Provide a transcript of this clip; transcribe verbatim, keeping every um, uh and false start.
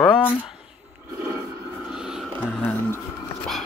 On, and.